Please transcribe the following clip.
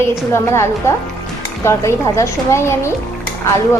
গেছিলো আমার আলুটা। তরকারি ভাজার সময় আমি আলু।